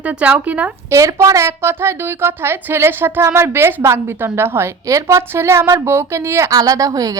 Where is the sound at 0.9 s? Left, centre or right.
Right.